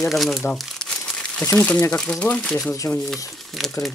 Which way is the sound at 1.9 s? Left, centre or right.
Centre.